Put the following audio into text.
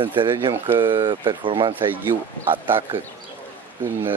Înțelegem că performanța Ghiu atacă în